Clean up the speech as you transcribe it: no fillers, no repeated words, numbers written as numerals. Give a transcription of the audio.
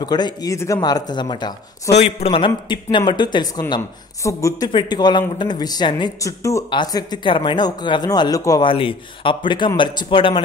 కూడా ఈజీగా మారుతుంది అన్నమాట. సో ఇప్పుడు మనం టిప్ నెంబర్ 2 తెలుసుకుందాం. సో గుర్తు పెట్టుకోవాలనుకుంటున్న విషయాన్ని చుట్టూ ఆసక్తికరమైన ఒక కథను అల్లుకోవాలి. అప్పటికా మర్చిపోవడం.